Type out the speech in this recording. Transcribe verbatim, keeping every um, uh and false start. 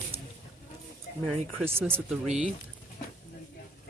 Merry Christmas with the wreath.